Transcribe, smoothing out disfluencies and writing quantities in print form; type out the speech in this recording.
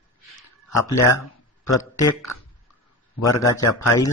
आपल्या प्रत्येक वर्गाच्या फाईल.